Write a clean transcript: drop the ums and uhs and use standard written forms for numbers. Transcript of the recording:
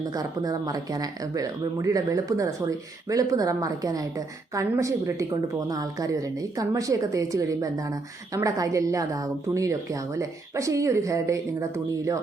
കറുപ്പ് നിറം മറയ്ക്കാനായി, മുടിയുടെ വെളുപ്പ് നിറം, സോറി, വെളുപ്പ് നിറം മറയ്ക്കാനായിട്ട് കൺമഷി പുരട്ടിക്കൊണ്ട് പോകുന്ന ആൾക്കാർ വരെയുണ്ട്. ഈ കൺമഷിയൊക്കെ തേച്ച് കഴിയുമ്പോൾ എന്താണ്, നമ്മുടെ കയ്യിലെല്ലാം അതാകും, തുണിയിലൊക്കെ ആകും അല്ലേ. പക്ഷേ ഈ ഒരു ഹെയർ ഡൈ നിങ്ങളുടെ തുണിയിലോ